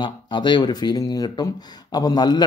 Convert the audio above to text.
അതേ ഒരു ഫീലിംഗ് കിട്ടും. അപ്പം നല്ല.